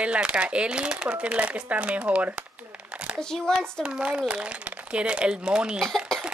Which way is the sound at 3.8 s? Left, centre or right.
Centre.